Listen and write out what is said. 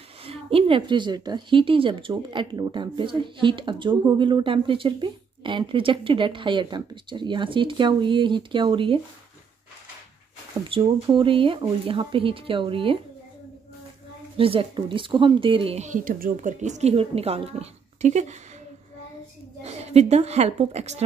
In refrigerator heat is absorb at low temperature, heat absorb होगी low temperature पे and rejected at higher temperature. यहाँ से heat क्या हुई है, हीट क्या हो रही है, अब्जॉर्ब हो रही है, और यहाँ पे हीट क्या हो रही है, रिजेक्ट हो रही है। इसको हम दे रहे हैं हीट अब्जॉर्ब करके, इसकी हीट निकाल रहे हैं, ठीक है, with the help of external.